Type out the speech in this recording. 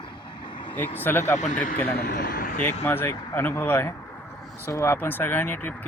एक सलग आपण ट्रिप केल्यानंतर. हे एक माझा एक अनुभव आहे. सो आपण सगळ्यांनी ट्रिप.